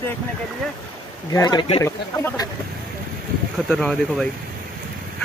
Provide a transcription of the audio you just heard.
देखने के लिए। खतरनाक देखो भाई।